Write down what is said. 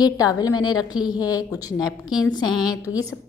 ये टॉवल मैंने रख ली है, कुछ नैपकिन्स हैं, तो ये सब।